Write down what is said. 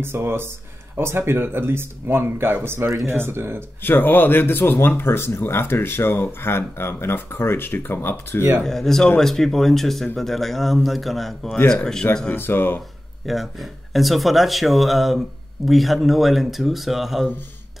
So I was happy that at least one guy was very interested in it. Sure. Oh, well, this was one person who, after the show, had enough courage to come up to. Yeah, there's always people interested, but they're like, oh, I'm not gonna go ask questions. Exactly. So yeah. And so for that show, we had no LN2, so how